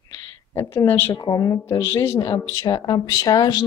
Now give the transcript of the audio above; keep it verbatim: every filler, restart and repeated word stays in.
Это наша комната. Жизнь обща- общажная.